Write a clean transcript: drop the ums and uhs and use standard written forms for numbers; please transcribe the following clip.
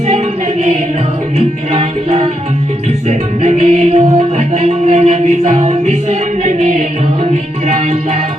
विसरून गेलो मित्रांना, विसरून गेलो पतंग नदीचा, विसरून गेलो मित्रांना.